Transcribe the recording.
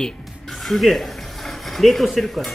すげえ。冷凍してるから。